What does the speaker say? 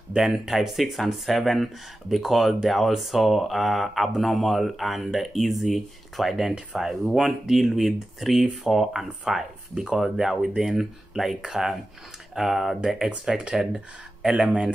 Then type 6 and 7, because they are also abnormal and easy to identify. We won't deal with 3, 4, and 5 because they are within like the expected elements.